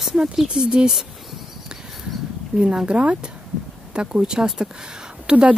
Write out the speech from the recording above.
Смотрите, здесь виноград, такой участок. Туда.